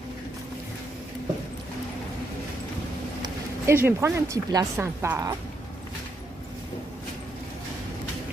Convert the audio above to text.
Et je vais me prendre un petit plat sympa.